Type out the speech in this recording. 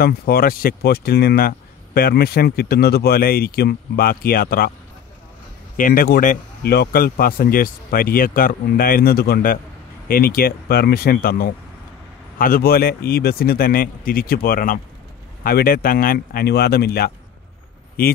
Forest check പോസ്റ്റിൽ നിന്ന് permission കിട്ടുന്നത് പോലെ ഇരിക്കും ബാക്കി യാത്ര. എന്റെ കൂടെ ലോക്കൽ പാസഞ്ചേഴ്സ് പരിചയക്കാർ ഉണ്ടായിരുന്നതുകൊണ്ട് എനിക്ക് പെർമിഷൻ തന്നു. അതുപോലെ ഈ ബസ്സിന് തന്നെ തിരിച്ചു പോരണം. അവിടെ തങ്ങാൻ അനുവാദമില്ല. ഈ